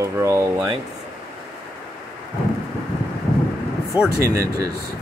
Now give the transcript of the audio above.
Overall length, 14 inches.